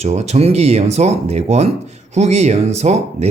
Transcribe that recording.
전기 예언서 4권, 후기 예언서